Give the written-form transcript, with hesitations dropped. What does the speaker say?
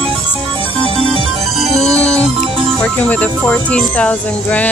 Working with the 14,000 grand.